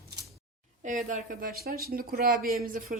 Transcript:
Evet arkadaşlar, şimdi kurabiyemizi fırına